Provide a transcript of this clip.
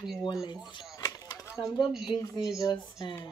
Wallet. So I'm just busy just.